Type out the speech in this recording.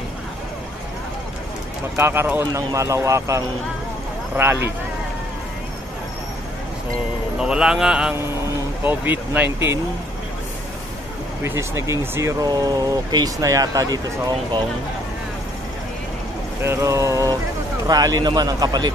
Magkakaroon ng malawakang rally. So, nawala nga ang COVID-19, which is naging zero case na yata dito sa Hong Kong. Pero rally naman ang kapalit.